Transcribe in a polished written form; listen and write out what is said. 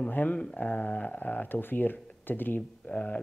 مهم توفير تدريب.